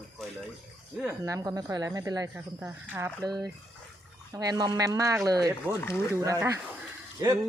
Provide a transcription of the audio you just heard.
ค่อยเลยเนี่ย น้ำก็ไม่ค่อยไหลไม่เป็นไรค่ะคุณตาอาบเลย น้องแอนมอมแมมมากเลย เก็บบุญ ดูนะคะ เก็บ